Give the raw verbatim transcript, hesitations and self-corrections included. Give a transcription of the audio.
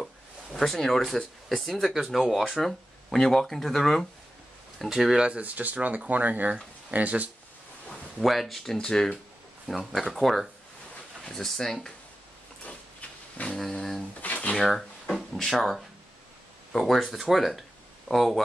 First thing you notice is it seems like there's no washroom when you walk into the room until you realize it's just around the corner here, and it's just wedged into, you know, like a quarter. There's a sink and mirror and shower. But where's the toilet? Oh, well.